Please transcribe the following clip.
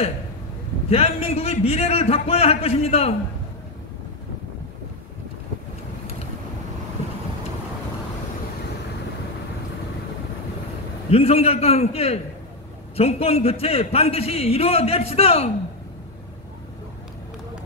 대한민국의 미래를 바꿔야 할 것입니다. 윤석열과 함께 정권 교체 반드시 이루어냅시다.